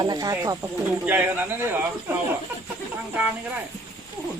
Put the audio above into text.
นะคะ ขอบพระคุณ ใหญ่ขนาดนั้นเลยเหรอเราอะนั่งกลางนี่ก็ได้